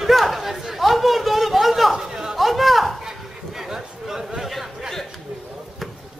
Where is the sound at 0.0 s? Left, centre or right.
Centre.